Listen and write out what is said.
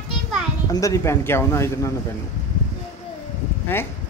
अंदर ही पहन के आओ ना, इतना ना पहनो। हैं?